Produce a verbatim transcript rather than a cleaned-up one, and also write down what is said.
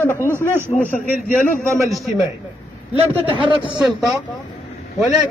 ما خلصلوش المشغل ديالو الضمان الاجتماعي. لم تتحرك السلطة، ولكن.